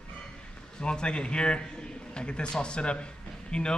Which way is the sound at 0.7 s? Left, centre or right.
Left.